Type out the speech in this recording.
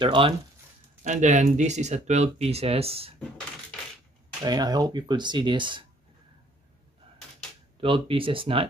On. And then this is a 12 pieces. Okay, I hope you could see this. 12 pieces nut.